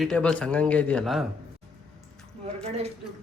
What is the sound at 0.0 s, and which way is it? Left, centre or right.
Speech, centre.